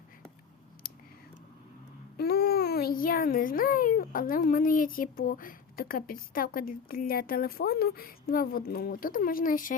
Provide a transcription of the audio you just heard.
Ну, я не знаю, але в мене є, типу, така підставка для телефону два в одному. Тут можна ще.